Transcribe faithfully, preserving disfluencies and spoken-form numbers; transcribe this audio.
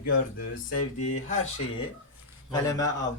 Gördüğü, sevdiği her şeyi kaleme almış.